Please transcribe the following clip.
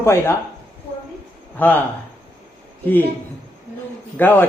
पहिला हा ही गावाची.